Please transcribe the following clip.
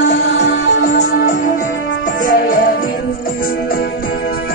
Jai Hind.